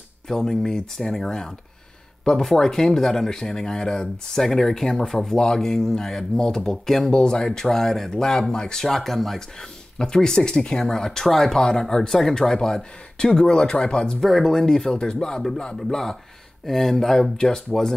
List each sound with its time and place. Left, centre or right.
0.3 s speech: centre
8.8 s speech: centre
9.9 s speech: centre
14.2 s speech: centre